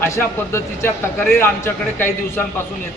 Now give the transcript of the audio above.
अशा पद्धतीच्या तक्रारी आमच्याकडे काही दिवसांपासून येत.